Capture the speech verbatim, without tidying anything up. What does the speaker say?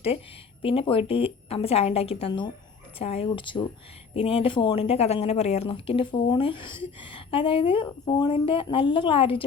പിന്നെ പോയിട്ട് അമ്മ ചായ ഉണ്ടാക്കി തന്നു, ചായ കുടിച്ചു. പിന്നെ എന്റെ ഫോണിന്റെ കഥ അങ്ങനെ പറയായിരുന്നു. എനിക്ക് എന്റെ ഫോണ്, അതായത് ഫോണിന്റെ നല്ല ക്ലാരിറ്റി.